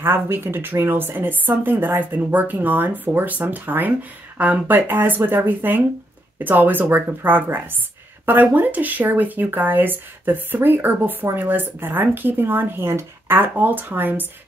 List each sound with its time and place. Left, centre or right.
0.0 s speech: right